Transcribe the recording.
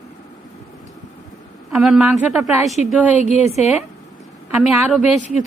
আমার মাংসটা প্রায় সিদ্ধ হয়ে গিয়েছে। আমি আরও বেশ।